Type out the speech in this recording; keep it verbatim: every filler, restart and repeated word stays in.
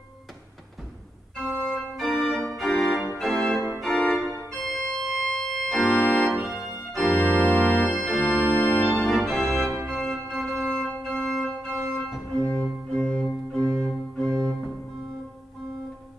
(no speech)